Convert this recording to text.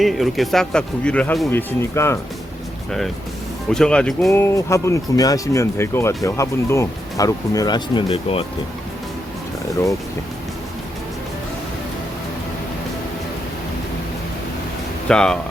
이렇게 싹 다 구비를 하고 계시니까 오셔가지고 화분 구매하시면 될 것 같아요. 화분도 바로 구매를 하시면 될 것 같아요. 자, 이렇게. 자,